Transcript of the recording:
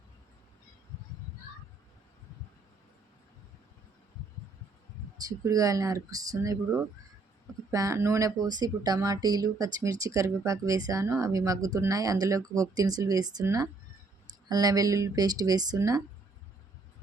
చిక్కుడుకాయలని అర్పిస్తున్నా. ఇప్పుడు ఒక నూనె పోసి ఇప్పుడు టమాటీలు, పచ్చిమిర్చి, కరివేపాకు వేసాను. అవి మగ్గుతున్నాయి. అందులో పోపు దినుసులు వేస్తున్నా, అల్లం వెల్లుల్లి పేస్ట్ వేస్తున్నా.